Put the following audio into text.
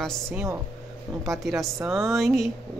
Assim, ó. Um para tirar sangue, o